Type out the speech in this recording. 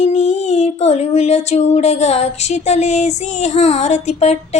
కొలువుల చూడగా అక్షితలేసి హారతి పట్ట.